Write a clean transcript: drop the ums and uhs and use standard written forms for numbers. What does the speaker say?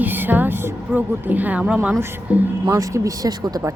বিশ্বাস প্রগতি, হ্যাঁ, আমরা মানুষকে বিশ্বাস করতে পারছি।